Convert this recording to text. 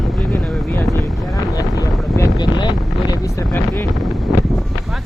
મૂકી ગઈ ને હવે વ્યા જઈએ ખેરા. ત્યાંથી આપણે બેગ બેગ લઈને બોરિયા બિસ્તરા પેક કરીને.